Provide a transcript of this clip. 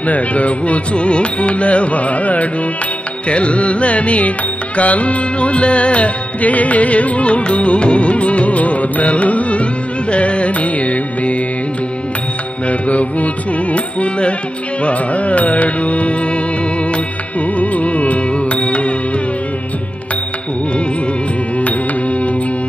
నగవు చూపులవాడు తెల్లని కన్నుల దేవుడు నల్లని మేని నగవు చూపుల వాడు.